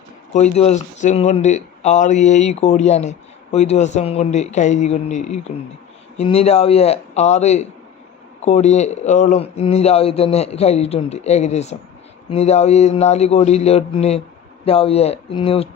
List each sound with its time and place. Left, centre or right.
0.3 s speech: left